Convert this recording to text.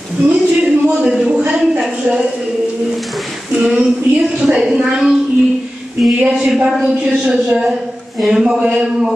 Miecz jest młody duchem, także jest tutaj z nami i ja się bardzo cieszę, że mogę.